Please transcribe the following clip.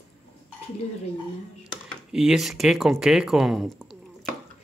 Chile de rellenar. ¿Y es qué? ¿Con qué? Con.